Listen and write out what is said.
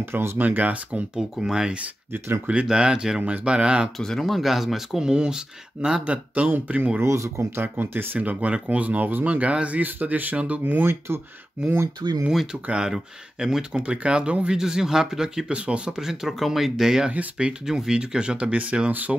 Comprar uns mangás com um pouco mais de tranquilidade, eram mais baratos, eram mangás mais comuns, nada tão primoroso como está acontecendo agora com os novos mangás, e isso está deixando muito, muito e muito caro. É muito complicado. É um videozinho rápido aqui, pessoal, só para a gente trocar uma ideia a respeito de um vídeo que a JBC lançou.